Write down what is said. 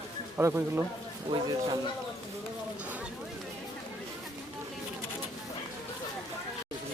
ওরা কই গেল? ওই যে সামনে।